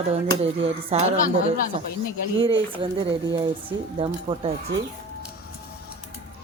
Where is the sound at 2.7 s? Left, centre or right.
Centre.